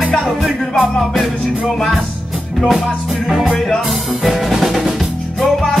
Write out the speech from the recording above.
I got to thinking about my baby, she drove my spirit away up. She drove my